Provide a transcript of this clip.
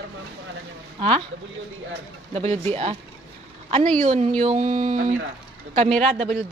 Ha? WDR. WDR. Ano yun? Yung Camera. Camera.